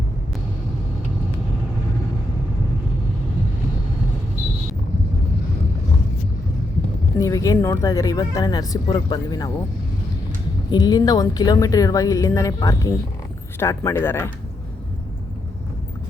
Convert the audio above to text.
ನೀವೀಗೇನು ನೋಡ್ತಾ ಇದ್ದೀರಾ, ಇವಾಗ ತಾನೇ ನರಸೀಪುರಕ್ಕೆ ಬಂದ್ವಿ ನಾವು. ಇಲ್ಲಿಂದ 1 ಕಿಲೋಮೀಟ್ರ್ ಇರುವಾಗ ಇಲ್ಲಿಂದನೇ ಪಾರ್ಕಿಂಗ್ ಸ್ಟಾರ್ಟ್ ಮಾಡಿದ್ದಾರೆ.